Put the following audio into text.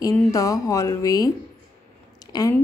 In the hallway and.